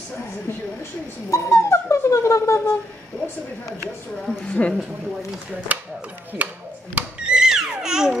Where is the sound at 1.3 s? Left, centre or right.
Left.